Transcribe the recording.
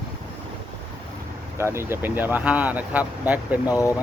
ก็นี่จะเป็นยามาฮ่านะครับ Black Piano.